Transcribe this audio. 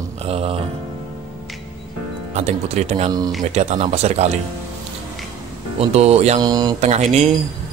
Anting putri dengan media tanam pasir kali. Untuk yang tengah ini.